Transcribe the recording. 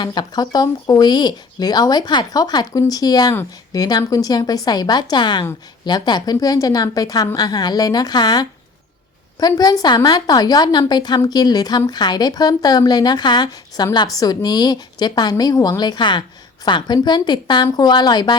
านกับข้าวต้มกุ้ย หรือเอาไว้ผัดข้าวผัดกุนเชียง หรือนำกุนเชียงไปใส่บ้าจ่าง แล้วแต่เพื่อนๆจะนำไปทำอาหารเลยนะคะ เพื่อนๆสามารถต่อยอดนำไปทำกินหรือทำขายได้เพิ่มเติมเลยนะคะสำหรับสูตรนี้เจ๊ปานไม่หวงเลยค่ะ ฝากเพื่อนๆติดตามครัวอร่อยบาย